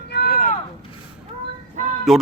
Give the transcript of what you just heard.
그래가지고.